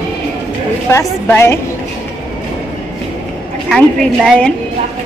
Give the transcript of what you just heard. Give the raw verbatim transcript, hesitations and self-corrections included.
We pass by Hungry Lion.